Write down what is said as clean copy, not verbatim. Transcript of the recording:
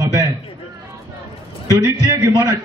Maber. To nitie gimoro.